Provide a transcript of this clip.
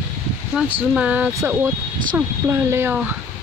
Vaajtswv mas txawj ua tshaaj plawg le os.